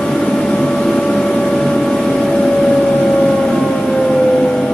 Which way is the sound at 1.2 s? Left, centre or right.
Centre.